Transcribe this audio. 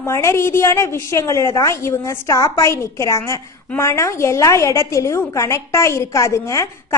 மன ரீதியான விஷயங்களில தான் இவங்க ஸ்டாப் ஆகி நிற்கிறாங்க. மனம் எல்லா இடத்திலையும் கனெக்டா இருக்காதுங்க.